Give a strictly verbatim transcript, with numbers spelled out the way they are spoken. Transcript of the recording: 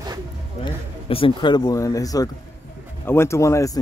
It's incredible, man. The historical. I went to one like this in